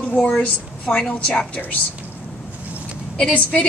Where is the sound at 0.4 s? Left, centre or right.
Left.